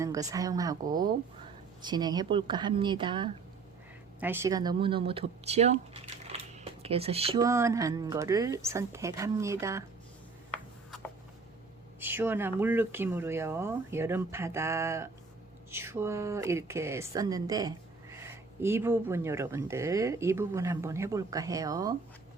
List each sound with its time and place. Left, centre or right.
0.0 s speech: centre
10.5 s writing: centre
11.9 s speech: centre